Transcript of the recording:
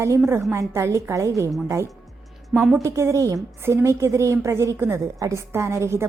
സലീം റഹ്മാൻ തള്ളിക്കളയുകയുമുണ്ടായി. മമ്മൂട്ടിക്കെതിരെയും സിനിമയ്ക്കെതിരെയും പ്രചരിക്കുന്നത് അടിസ്ഥാനരഹിതം.